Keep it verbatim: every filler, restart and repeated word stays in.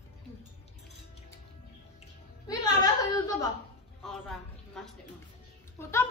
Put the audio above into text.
Kuwi lawas YouTube apa? Ora, Mas dek Mas. Tutup.